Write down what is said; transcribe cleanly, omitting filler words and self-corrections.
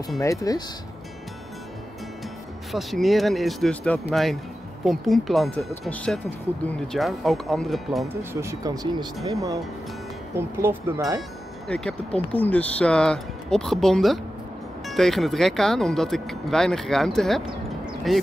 Meter is. Fascinerend is dus dat mijn pompoenplanten het ontzettend goed doen dit jaar. Ook andere planten. Zoals je kan zien is het helemaal ontploft bij mij. Ik heb de pompoen dus opgebonden tegen het rek aan, omdat ik weinig ruimte heb. En je